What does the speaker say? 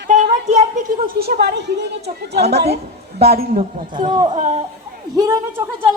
তা এবার টিআরপি কি কিসে বাড়ে? হিরোইনের চোখের জল আমাদের বাড়ে। বাড়ির লোকরা তো হিরোইনের চোখের জল।